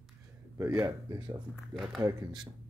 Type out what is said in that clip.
But yeah, this Perkins.